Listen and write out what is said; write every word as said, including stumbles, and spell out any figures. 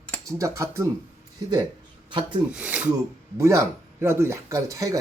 진짜 같은 시대, 같은 그 문양이라도 약간의 차이가.